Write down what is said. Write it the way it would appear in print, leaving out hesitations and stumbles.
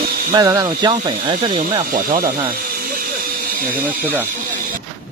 卖的那种姜粉，哎，这里有卖火烧的，看有什么吃的。